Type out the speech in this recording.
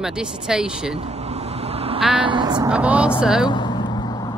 My dissertation, and I've also